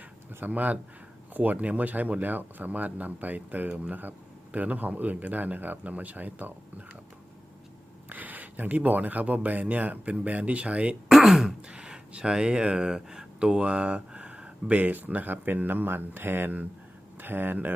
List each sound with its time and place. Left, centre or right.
0.3 s speech: right
8.1 s speech: right
11.1 s throat clearing: centre
11.7 s speech: centre; by 17.7 s right